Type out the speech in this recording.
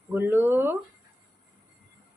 Gullu.